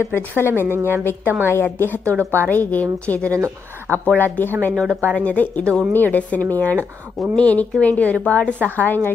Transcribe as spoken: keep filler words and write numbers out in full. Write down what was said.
പ്രതിഫലമെന്ന് ഞാൻ വ്യക്തമായി അദ്ദേഹത്തോട് പറയുകയും ചെയ്തിരുന്നു. അപ്പോൾ അദ്ദേഹം എന്നോട് പറഞ്ഞത്, ഇത് ഉണ്ണിയുടെ സിനിമയാണ്, ഉണ്ണി എനിക്ക് വേണ്ടി ഒരുപാട് സഹായങ്ങൾ.